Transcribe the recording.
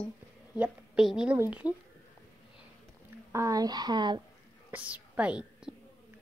Yep, baby Luigi. I have Spiky.